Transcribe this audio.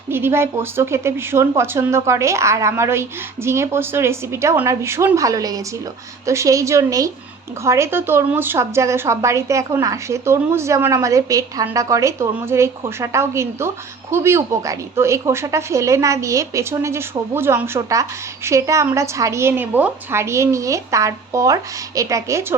দিদিভাই পোস্ত খেতে ভীষণ পছন্দ করে, আর আমার ওই ঝিঙে পোস্ত রেসিপিটা ওনার ভীষণ ভালো লেগেছিলো। তো সেই জন্যেই ঘরে তো তরমুজ সব জায়গায় সব বাড়িতে এখন আসে। তরমুজ যেমন আমাদের পেট ঠান্ডা করে, তরমুজের এই খোসাটাও কিন্তু খুবই উপকারী। তো এই খোসাটা ফেলে না দিয়ে পেছনে যে সবুজ অংশটা সেটা আমরা ছাড়িয়ে নেব। ছাড়িয়ে নিয়ে তারপর এটাকে ছোট